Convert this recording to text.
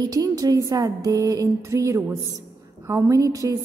18 trees are there in 3 rows. How many trees